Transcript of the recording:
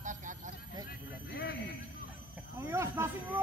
Ayo, passing lu.